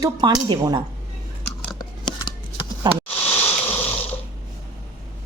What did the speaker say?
পানি দেব না।